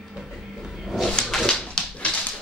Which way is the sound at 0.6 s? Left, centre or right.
Centre.